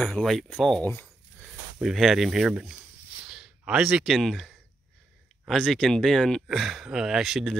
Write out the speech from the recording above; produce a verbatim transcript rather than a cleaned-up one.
Late fall. We've had him here, but Isaac and Isaac and Ben uh, actually did.